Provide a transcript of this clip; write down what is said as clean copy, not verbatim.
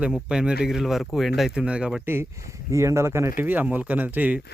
38 డిగ్రీల వరకు ఎండ అవుతున్నది కాబట్టి ఈ ఎండలకు అనేటివి ఆ మొలక అనేటివి.